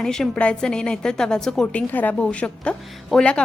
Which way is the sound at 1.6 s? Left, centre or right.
Left.